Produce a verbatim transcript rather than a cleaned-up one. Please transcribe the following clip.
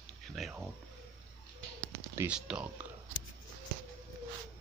And I hope this dog.